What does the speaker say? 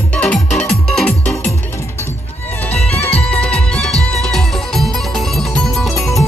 (no speech)